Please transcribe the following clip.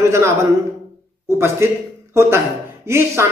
Hydrogen आबंध उपस्थित होता है। ये।